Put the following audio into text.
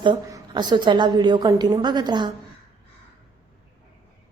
असो, चला, video continue बघत राहा.